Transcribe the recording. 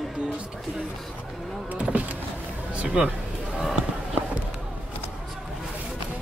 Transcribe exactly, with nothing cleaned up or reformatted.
Meu Deus, que que é isso? Eu não gosto disso. Segura.